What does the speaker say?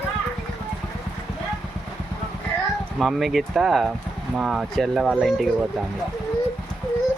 Mummy గిత్త మా చెల్లె వాళ్ళ ఇంటికి పోతుంది.